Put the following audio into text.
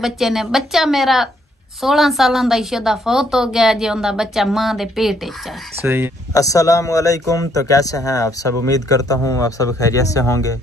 बच्चे ने बच्चा मेरा 16 साल का शुदा फौत हो गया जी, उनका बच्चा मां दे पेट च। सही। अस्सलाम वालेकुम। तो कैसे हैं आप सब? उम्मीद करता हूँ आप सब खैरियत से होंगे।